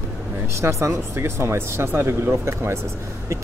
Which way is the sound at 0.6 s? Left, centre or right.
Right.